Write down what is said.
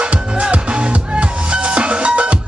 (no speech)